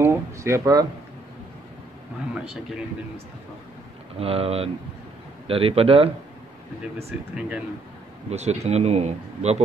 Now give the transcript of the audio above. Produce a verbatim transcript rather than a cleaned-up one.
Siapa? Muhammad Syakirin bin Mustafa. Uh, daripada? Dari Besut Terengganu. Besut Terengganu. Berapa